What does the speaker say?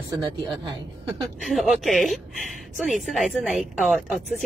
生了第二胎。 OK，所以你是来自哪一？哦哦，之前。